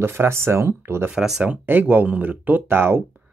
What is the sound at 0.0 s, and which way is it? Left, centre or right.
A woman's voice, right.